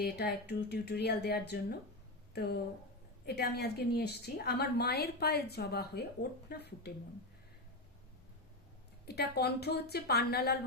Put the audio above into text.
এটা একটু টিউটোরিয়াল দেওয়ার জন্য। তো এটা আমি আজকে নিয়ে এসেছি, আমার মায়ের পায়ে জবা হয়ে ওঠ না ফুটে মন। এটা কণ্ঠ হচ্ছে পান্নালাল।